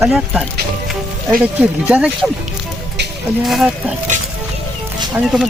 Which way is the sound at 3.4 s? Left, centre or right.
Centre.